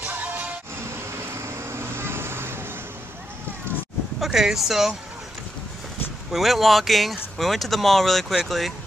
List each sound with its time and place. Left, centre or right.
0.0 s music: right
1.4 s vehicle: right
4.2 s speech: centre
6.3 s speech: centre